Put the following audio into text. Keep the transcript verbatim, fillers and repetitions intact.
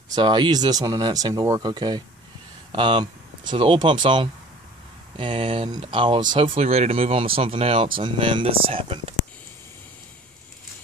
So I used this one and that seemed to work okay. Um, so the oil pump's on, and I was hopefully ready to move on to something else, and then this happened.